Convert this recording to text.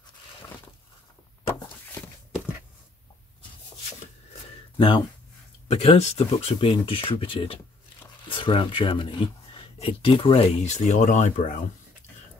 Now, because the books were being distributed throughout Germany, it did raise the odd eyebrow.